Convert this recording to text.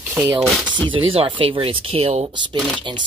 Kale Caesar. These are our favorite. It's kale, spinach, and